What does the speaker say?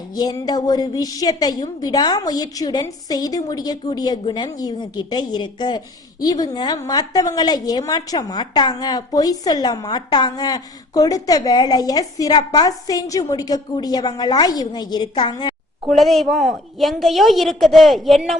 எந்த ஒரு விஷயத்தையும் விடாமுயற்சியுடன் செய்து முடிக்கக்கூடிய குணம் இவங்க கிட்ட இருக்கு. இவங்க மத்தவங்களை ஏமாற்ற மாட்டாங்க, பொய் சொல்ல மாட்டாங்க. கொடுத்த வேலைய சிறப்பா செஞ்சு முடிக்கக்கூடியவங்களா இவங்க இருக்காங்க. குலதெய்வம் எங்கேயோ இருக்குது, என்ன.